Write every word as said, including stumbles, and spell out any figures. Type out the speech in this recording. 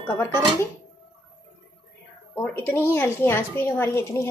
Cover करूँगी और इतनी ही हल्की आंच पे, जो हमारी इतनी।